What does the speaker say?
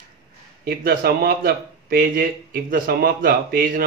If the sum of the page